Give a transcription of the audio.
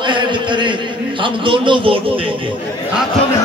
अहद करें, हम दोनों वोट देंगे। हाथों में।